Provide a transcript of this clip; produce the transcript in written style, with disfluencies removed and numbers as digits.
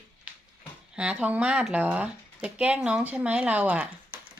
หาทองมาดเหรอ จะแกล้งน้องใช่ไหมเราอ่ะ